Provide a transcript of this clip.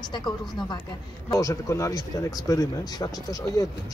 Taką równowagę. To, że wykonaliśmy ten eksperyment, świadczy też o jednym.